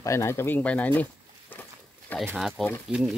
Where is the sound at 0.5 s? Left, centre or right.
Left.